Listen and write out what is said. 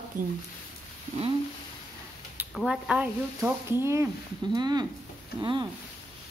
Talking? Hmm? What are you talking?